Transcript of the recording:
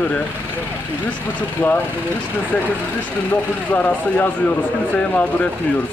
Göre 3,5'la 3800-3900 arası yazıyoruz. Kimseyi mağdur etmiyoruz.